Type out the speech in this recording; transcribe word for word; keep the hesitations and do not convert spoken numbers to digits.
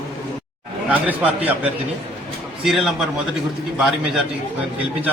Congress party అభ్యర్థిని serial number మొదటి గుర్తుకి భారీ మెజార్టీ గెలిపించాలి.